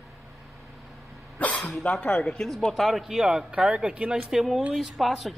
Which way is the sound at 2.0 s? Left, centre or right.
Centre.